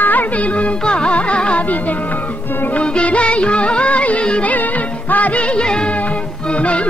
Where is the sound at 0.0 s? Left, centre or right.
Left.